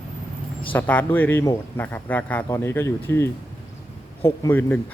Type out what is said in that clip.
สตาร์ทด้วยรีโมทนะครับ ราคาตอนนี้ก็อยู่ที่